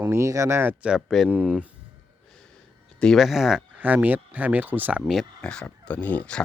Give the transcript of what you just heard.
รงนี้ก็น่าจะเป็น ตีไว้5เมตร5เมตรคูณ3เมตรนะครับ ตัวนี้ครับ